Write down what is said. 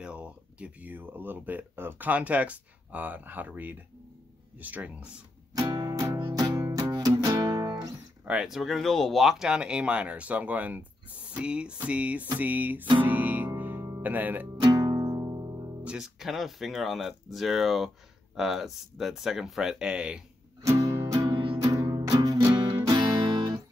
It'll give you a little bit of context on how to read your strings. All right, so we're gonna do a little walk down to A minor. So I'm going C, C, C, C, and then just kind of a finger on that zero, that second fret A.